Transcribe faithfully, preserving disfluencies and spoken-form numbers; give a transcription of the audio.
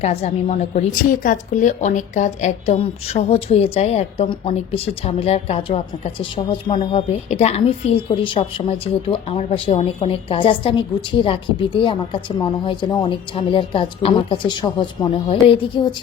কাজ আমি মনে করি। গুছিয়ে কাজ করলে অনেক কাজ একদম সহজ হয়ে যায়, একদম অনেক বেশি ঝামেলার কাজও আপনার কাছে সহজ মনে হবে। এটা আমি ফিল করি সব সময়, যেহেতু আমার বাসায় অনেক অনেক কাজ জাস্ট আমি গুছিয়ে রাখি বিধেই আমার কাছে মনে হয় যেন অনেক ঝামেলার কাজগুলো আমার কাছে সহজ মনে হয়। তো এদিকে হচ্ছে।